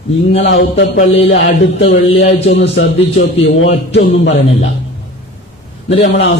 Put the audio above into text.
നിങ്ങൾ ഔത്തപ്പള്ളിയിലെ അടുത്ത വെള്ളിയാഴ്ച ഒന്ന് ശ്രദ്ധിച്ചു നോക്കി, ഒറ്റൊന്നും പറയണില്ല. എന്നിട്ട് നമ്മൾ